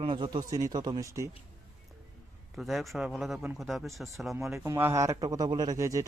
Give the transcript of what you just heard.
না, যত চিনি তত মিষ্টি। তো যাই হোক, সবাই ভালো থাকবেন, খোদা হাফেজ, আসসালামু আলাইকুম। আর একটা কথা বলে রেখে যে।